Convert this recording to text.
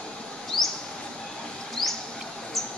(no speech)